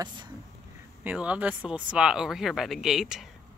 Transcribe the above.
We love this little spot over here by the gate.